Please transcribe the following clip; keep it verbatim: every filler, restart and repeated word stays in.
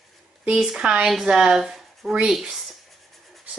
these kinds of wreaths.